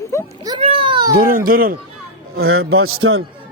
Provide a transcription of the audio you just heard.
Durun. Durun durun. Baştan.